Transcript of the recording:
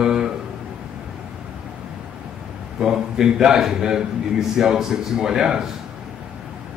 Uma vendagem, né, inicial de Secos e Molhados.